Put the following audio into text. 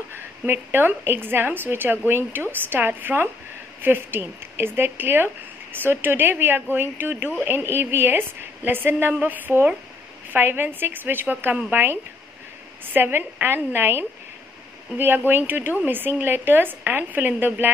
midterm exams which are going to start from 15th. Is that clear? So today we are going to do in EVS lesson number 4, 5 and 6, which were combined, 7 and 9. We are going to do missing letters and fill in the blanks.